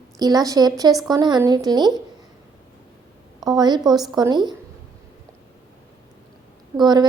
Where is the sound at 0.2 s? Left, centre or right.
Centre.